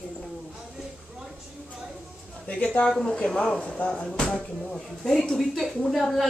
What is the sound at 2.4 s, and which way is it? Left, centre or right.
Speech, left.